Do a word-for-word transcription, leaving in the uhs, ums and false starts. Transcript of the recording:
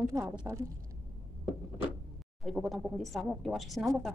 Muito água, sabe? Aí vou botar um pouquinho de sal, ó, porque eu acho que se não botar